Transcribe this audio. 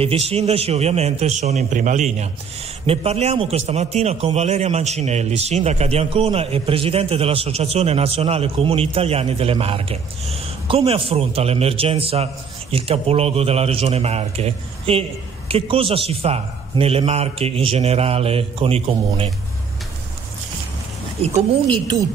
Ed i sindaci ovviamente sono in prima linea. Ne parliamo questa mattina con Valeria Mancinelli, sindaca di Ancona e presidente dell'Associazione Nazionale Comuni Italiani delle Marche. Come affronta l'emergenza il capoluogo della Regione Marche e che cosa si fa nelle Marche in generale con i comuni? I comuni tutti.